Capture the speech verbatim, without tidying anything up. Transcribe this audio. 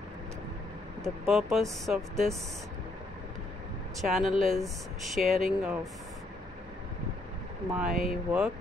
The purpose of this channel is sharing of my work.